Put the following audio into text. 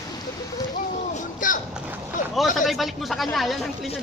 Oh, sabay balik mo sa kanya. Yan ang clean.